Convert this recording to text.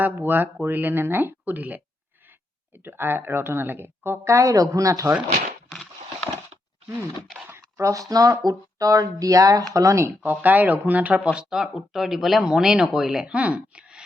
বোৱা কৰিলে নে নাই সুধিলে। এইটো ৰটো নালাগে। ককাই ৰঘুনাথৰ প্ৰশ্নৰ উত্তৰ দিয়াৰ সলনি, ককাই ৰঘুনাথৰ প্ৰশ্নৰ উত্তৰ দিবলৈ মনেই নকৰিলে।